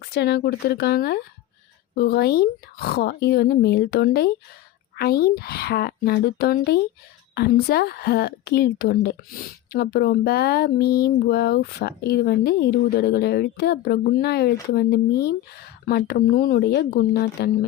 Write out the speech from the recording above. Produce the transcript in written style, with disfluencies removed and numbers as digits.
Next என்ன கொடுத்துருக்காங்க? கைன் ஹ, இது வந்து மேல் தொண்டை. ஐன் ஹ நடுத்தொண்டை. ஹம்சா ஹ கீழ் தொண்டை. அப்புறம் ப மீம் வவ் ஃப, இது வந்து இரு உதடுகள் எழுத்து. அப்புறம் குன்னா எழுத்து வந்து மீம் மற்றும் நூனுடைய குன்னா தன்மை.